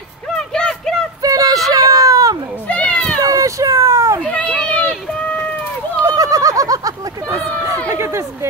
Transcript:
Come on, get up, get up. Finish him! Finish him! 3, 4, Look at this. Look at this.